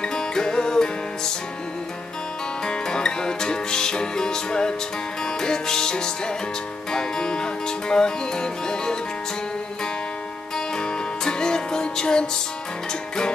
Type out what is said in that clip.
Go and see. But if she is wed, or if she's dead, I'm at my liberty. But if I chance to go